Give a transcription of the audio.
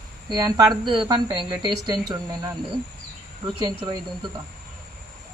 ಯಾನ್ ಪರ್ದು ಪನ್ಪೆ ನಿಗ್ಲೆ ಟೇಸ್ಟ್ ಎಂಚ ಉಂಡೆ ನಂದು, ರುಚಿ ಎಂಚ ಬೈದು ತುಕ.